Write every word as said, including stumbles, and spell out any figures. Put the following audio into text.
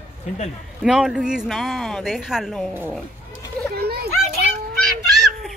Siéntale. No, Luis, no, déjalo.